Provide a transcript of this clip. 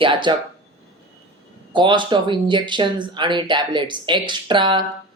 त्याच्या cost of injections आणि tablets extra.